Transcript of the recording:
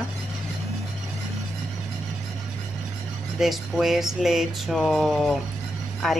Después le echo harina.